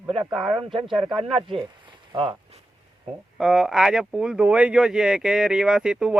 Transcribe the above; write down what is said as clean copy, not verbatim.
બધા કારણ છે ને સરકારના જ છે. હા. આજે પુલ ધોવાઈ ગયો છે કે રેવા સેતુ.